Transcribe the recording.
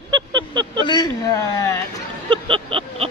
Lyhyet!